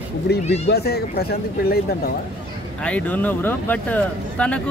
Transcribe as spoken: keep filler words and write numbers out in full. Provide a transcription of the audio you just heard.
ఇప్పుడు ఈ big boss అయ్యాక ప్రశాంత్కి పెళ్ళి అయిద్దంటావా? I don't know bro, but తనకు.